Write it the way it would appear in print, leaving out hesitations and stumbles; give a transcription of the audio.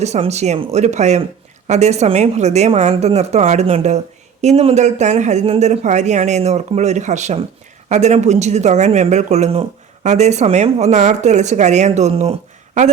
ഒരു സംശയം, ഒരു ഭയം. അതേസമയം ഹൃദയം ആനന്ദ നൃത്തം ആടുന്നുണ്ട്. ഇന്നു മുതൽ താൻ ഹരിനന്ദന ഭാര്യയാണ് എന്ന് ഓർക്കുമ്പോൾ ഒരു ഹർഷം. അതിനം പുഞ്ചിരി തോകാൻ വെമ്പൽ കൊള്ളുന്നു. അതേസമയം ഒന്ന് ആർത്ത് കളിച്ച് കരയാൻ തോന്നുന്നു. അത്.